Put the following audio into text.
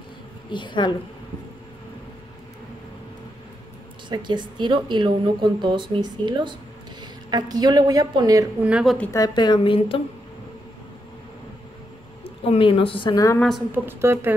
Y jalo. Entonces aquí estiro y lo uno con todos mis hilos. Aquí yo le voy a poner una gotita de pegamento o menos, o sea, nada más un poquito de pegamento.